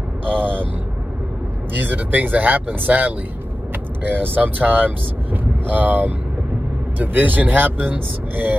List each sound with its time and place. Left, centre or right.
1.8 s speech: right